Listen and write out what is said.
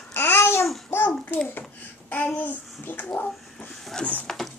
I am broken and it's.